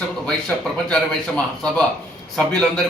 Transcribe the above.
వైశ్య ప్రపంచ ఆర్యవైశ్య మహాసభ సభ్యులందరికీ.